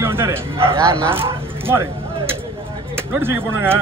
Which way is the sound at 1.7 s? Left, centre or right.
Centre.